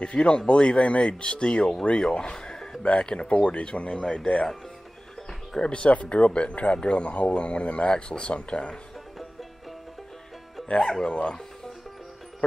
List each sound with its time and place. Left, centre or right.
0.0 s speech: left
2.3 s a sound: centre
2.8 s speech: left
4.0 s speech: centre
5.6 s speech: left
10.8 s speech: centre
11.1 s speech: left